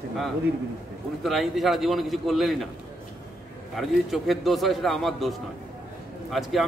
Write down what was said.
হ্যাঁ, মোদির বিরুদ্ধে। উনি তো রাজনীতি ছাড়া জীবনে কিছু করলেনই না। তার যদি চোখের দোষ হয় সেটা আমার দোষ নয়। আজকে।